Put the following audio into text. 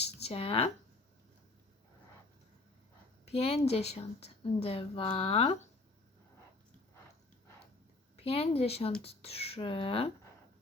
52, 53.